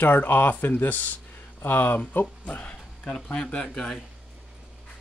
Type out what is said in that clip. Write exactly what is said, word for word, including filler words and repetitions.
Start off in this, um, oh, gotta plant that guy.